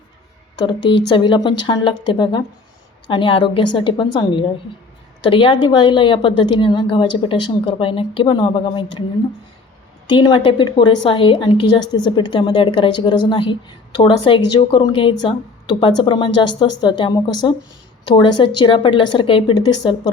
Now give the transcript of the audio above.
तर ती चवीला पण छान लागते बघा आणि आरोग्यासाठी पण चांगली आहे. तर या दिवाळीला या पद्धतीने ना गव्हाच्या पिठात शंकरपाळी नक्की बनवा बघा मैत्रिणींनो. 3 वाट्या पीठ पुरेसं आहे, आणखी जास्तीचं पीठ त्यामध्ये ॲड करायची गरज नाही. थोडासा एकजीव करून घ्यायचा. तुपाचं प्रमाण जास्त असतं त्यामुळं कसं थोडासा चिरा पडल्यासारखं हे पीठ दिसेल.